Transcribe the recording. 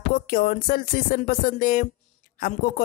आपको कौन सा सीजन पसंद है? हमको।